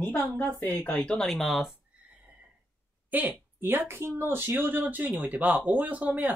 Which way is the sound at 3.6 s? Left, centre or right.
Right.